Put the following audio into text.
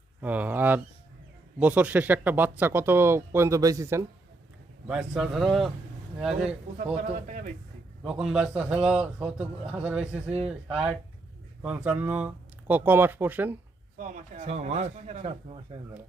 আর বছর শেষে একটা বাচ্চা কত পর্যন্ত বেচেছেন? বাচ্চা ধরো আগে 70, যখন বাচ্চা ছিল 70,000 বেচেছি, 60, 55। ক মাস পোষেন? 6 মাস, 7 মাস এরম ধরো।